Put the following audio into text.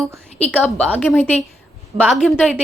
ఇక భాగ్యంతో అయితే.